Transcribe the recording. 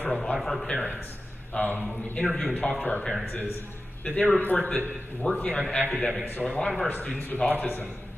For a lot of our parents, when we interview and talk to our parents, is that they report that working on academics, so a lot of our students with autism